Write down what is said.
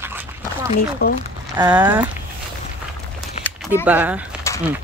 Maple. Ah. 'Di ba?